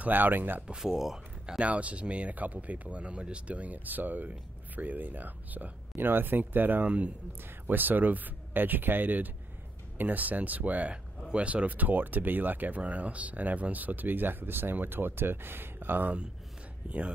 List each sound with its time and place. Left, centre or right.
0.0 s speech: right
0.7 s speech: centre; by 16.2 s right
16.8 s speech: right